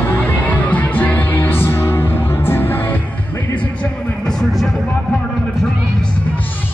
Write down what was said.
Ladies and gentlemen, Mr. Jeff Lockhart on the drums.